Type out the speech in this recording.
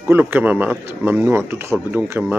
كله بكمامات، ممنوع تدخل بدون كمام.